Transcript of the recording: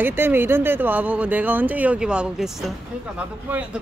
자기 때문에 이런 데도 와보고 내가 언제 여기 와보겠어. 그러니까 나도.